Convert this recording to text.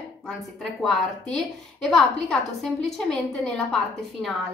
anzi tre quarti, e va applicato semplicemente nella parte finale.